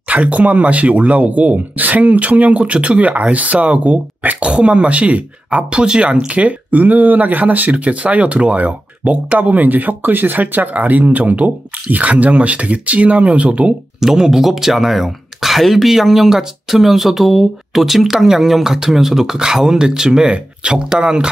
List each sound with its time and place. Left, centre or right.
0.1 s speech: right
4.4 s speech: right
6.1 s speech: right
13.9 s speech: centre